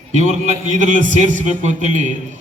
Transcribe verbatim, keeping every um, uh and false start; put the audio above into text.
ಇವ್ರನ್ನ ಇದರಲ್ಲಿ ಸೇರಿಸಬೇಕು ಅಂತೇಳಿ.